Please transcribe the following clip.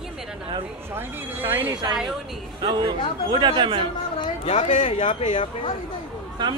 मेरा नाम shiny shiny. हाँ, वो हो जाता है मैम। यहाँ पे, यहाँ पे, यहाँ पे। सामने।